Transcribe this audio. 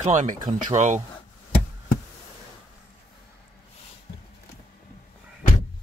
Climate control.